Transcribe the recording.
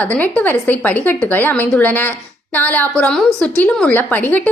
18 வரிசை படிக்கட்டுகள் அமைந்துள்ளன. நாலாபுறமும் சுற்றிலும் உள்ள படிக்கட்டு.